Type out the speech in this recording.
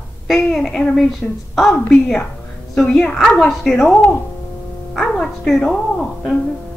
Fan animations of BL. So yeah, I watched it all. I watched it all.